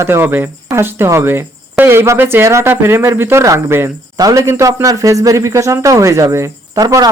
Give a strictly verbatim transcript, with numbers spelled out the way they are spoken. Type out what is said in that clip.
হবে, হাসতে হবে। এইভাবে চেহারাটা ফ্রেমের ভিতর রাখবেন, তাহলে কিন্তু আপনার ফেস ভেরিফিকেশনটা হয়ে যাবে। তারপর।